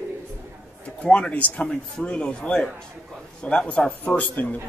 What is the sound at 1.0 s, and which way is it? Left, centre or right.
A man's voice, centre.